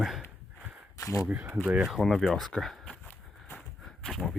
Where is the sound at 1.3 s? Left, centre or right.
Right.